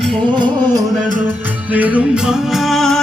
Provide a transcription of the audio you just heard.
போனதோ வெறும்.